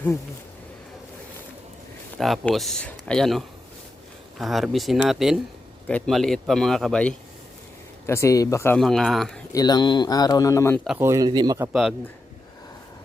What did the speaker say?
Tapos, ayan oh. Haharbisin natin kahit maliit pa, mga kabay. Kasi baka mga ilang araw na naman ako hindi makapag.